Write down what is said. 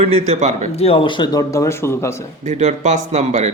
নিতে পারবে। জি অবশ্যই দরদামের সুযোগ আছে। ভিডিওর 5 নাম্বার।